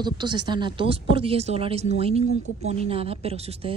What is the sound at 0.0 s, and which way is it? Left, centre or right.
A woman's voice, centre.